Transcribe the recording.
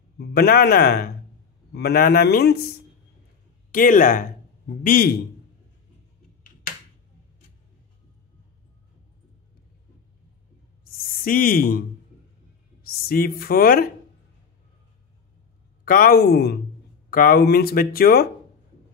Banana. Banana means केला। B. C. C for cow. Cow means बच्चों।